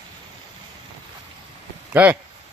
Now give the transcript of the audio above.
Eh.